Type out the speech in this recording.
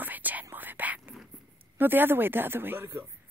Move it, Jen. Move it back. No, the other way, the other way. Let it go.